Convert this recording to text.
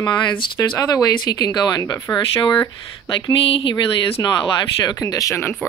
There's other ways he can go in, but for a shower like me, he really is not live show condition, unfortunately.